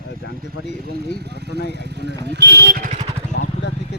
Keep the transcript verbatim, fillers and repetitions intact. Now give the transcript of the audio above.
জানতে পারি এবং এই ঘটনায় একজনের মৃত্যু হয়েছে। বাঁকুড়া থেকে।